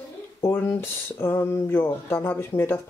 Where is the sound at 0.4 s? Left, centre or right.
Left.